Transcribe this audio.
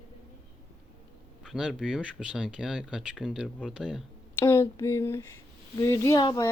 Pınar büyümüş bu sanki ya. Kaç gündür burada ya. Evet, büyümüş. Büyüdü ya bayağı.